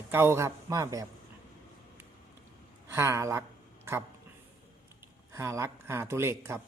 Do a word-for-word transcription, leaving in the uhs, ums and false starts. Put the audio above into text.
เก่าครับมาแบบ ห้าหลักครับ ห้าหลักห้าตัวเลขครับ